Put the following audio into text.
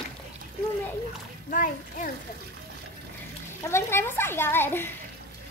No meio. Vai, entra. Eu vou entrar e vou sair, galera.